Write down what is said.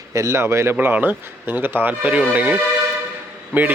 എല്ലാം അവൈലബിൾ ആണ്. നിങ്ങൾക്ക് താല്പര്യമുണ്ടെങ്കിൽ മേടിക്കാം.